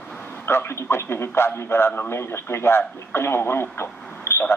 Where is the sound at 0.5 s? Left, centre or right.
Left.